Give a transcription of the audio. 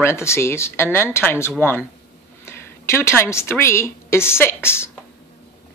Parentheses, and then times 1. 2 times 3 is 6.